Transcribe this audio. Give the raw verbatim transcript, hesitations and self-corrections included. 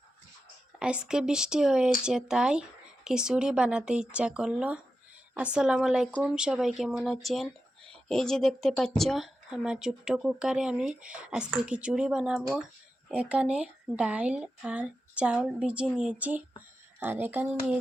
আজকে বৃষ্টি হয়েছে, তাই খিচুড়ি বানাতে ইচ্ছা করলো। আসসালামু আলাইকুম, সবাই কেমন আছেন? এই যে দেখতে পাচ্ছ, আমার ছোট্ট কুকারে আমি আজকে খিচুড়ি বানাবো। এখানে ডাইল আর চাউল ভিজিয়ে নিয়েছি, আর এখানে নিয়ে।